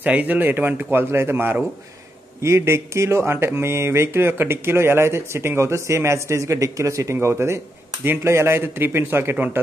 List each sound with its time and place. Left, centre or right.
0.0 s speech: centre